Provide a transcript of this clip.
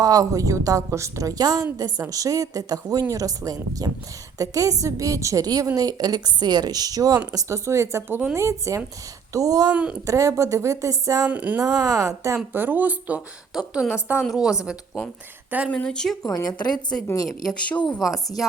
Увагою також троянди, самшити та хвойні рослинки. Такий собі чарівний еліксир. Що стосується полуниці, то треба дивитися на темпи росту, тобто на стан розвитку. Термін очікування 30 днів. Якщо у вас